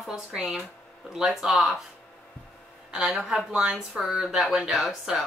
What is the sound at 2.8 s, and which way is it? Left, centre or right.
Speech, centre.